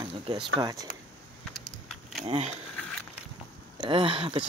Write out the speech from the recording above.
A good spot. Yeah.